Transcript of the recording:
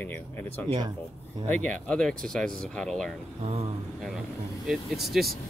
And it's on shuffle. Yeah. Like, yeah, other exercises of how to learn. Oh, and okay. It's just.